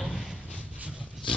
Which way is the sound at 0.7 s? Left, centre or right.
Right.